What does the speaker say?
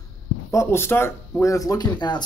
But we'll start with looking at